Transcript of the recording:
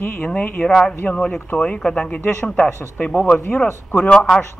Jinai yra 11-oji, kadangi 10-asis tai buvo vyras, kurio aš